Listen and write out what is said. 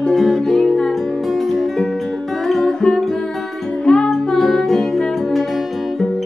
Happening happened, will happen, happening happened.